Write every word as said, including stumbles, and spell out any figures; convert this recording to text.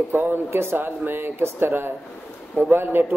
कौन किस हाल में है, किस तरह है। Mobile network.